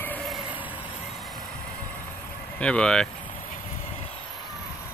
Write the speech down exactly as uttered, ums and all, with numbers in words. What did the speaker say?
Hey, boy.